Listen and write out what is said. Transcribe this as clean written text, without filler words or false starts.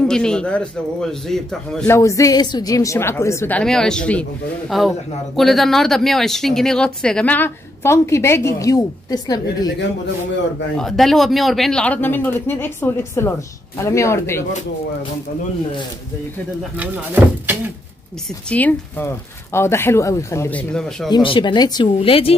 جنيه. مدارس لو هو الزي بتاعهم أسود. لو الزي أسود يمشي معاكم أسود على 120 اهو. كل ده النهارده ب 120 جنيه غطس يا جماعة. funky baggy جيوب، تسلم ايديك. اللي جنبه ده ب 140. ده اللي هو ب 140 اللي عرضنا منه الاثنين X وال X large على 140. برضه بنطلون زي كده اللي إحنا قلنا عليه 60. ب 60. آه. ده حلو قوي، خلي بالك. بسم الله ما شاء الله. يمشي بناتي وولادي.